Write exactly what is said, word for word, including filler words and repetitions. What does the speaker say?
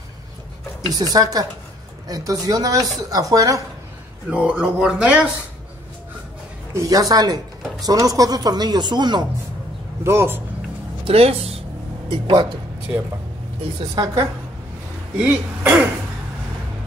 Y se saca. Entonces ya una vez afuera, lo, lo borneas y ya sale. Son los cuatro tornillos. Uno, dos, tres y cuatro. Sí, apa. Y se saca. Y